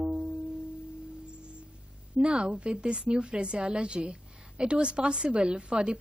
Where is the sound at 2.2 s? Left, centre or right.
Right.